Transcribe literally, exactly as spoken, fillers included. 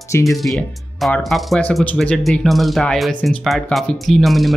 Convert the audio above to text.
Changes भी है। और आपको ऐसा कुछ विजेट देखना मिलता है आई O S inspired, काफ़ी क्लीन और मिनिमल।